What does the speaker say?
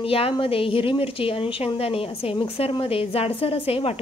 यामध्ये हिरवी मिरची आणि शेंगदाणे असे मिक्सरमध्ये जाडसर असे वाटून.